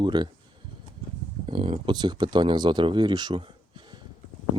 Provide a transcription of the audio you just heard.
По цих питаннях завтра вирішу.